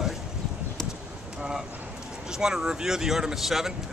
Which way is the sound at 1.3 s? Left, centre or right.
Centre.